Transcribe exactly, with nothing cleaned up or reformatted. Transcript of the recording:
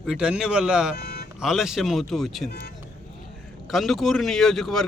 వీటన్ని వల్ల ఆలస్యం అవుతూ వచ్చింది. కందుకూరు నియోజకవర్గ.